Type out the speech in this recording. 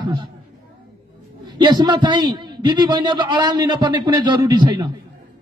राख्नुहोस्। यसमा चाहिँ दिदी बहिनीहरूले अडान लिन पर्ने कुनै जरुरी छैन।